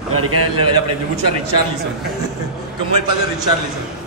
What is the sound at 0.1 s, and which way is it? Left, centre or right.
Speech, right.